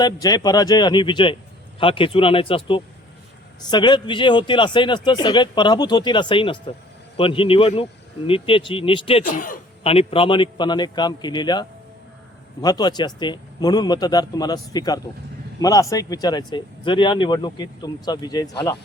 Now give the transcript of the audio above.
साहेब, जय, पराजय आणि विजय हा खेचून आणायचा असतो. सगळेच विजय होतील असंही नसतं, सगळेच पराभूत होतील असंही नसतं. पण ही निवडणूक नीतेची, निष्ठेची आणि प्रामाणिकपणाने काम केलेल्या महत्त्वाची असते, म्हणून मतदार तुम्हाला स्वीकारतो. मला असं एक विचारायचं आहे, जर या निवडणुकीत तुमचा विजय झाला.